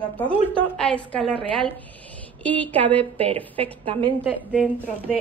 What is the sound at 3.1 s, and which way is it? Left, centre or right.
Speech, right.